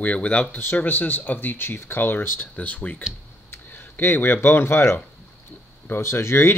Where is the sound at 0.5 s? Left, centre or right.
Left.